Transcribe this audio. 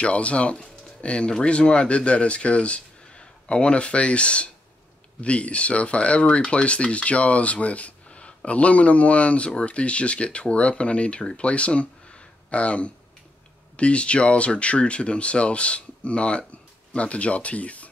Jaws out. And the reason why I did that is because I want to face these. So if I ever replace these jaws with aluminum ones, or if these just get tore up and I need to replace them, these jaws are true to themselves, not the jaw teeth.